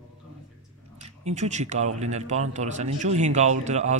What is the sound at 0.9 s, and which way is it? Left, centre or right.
A man's voice, centre.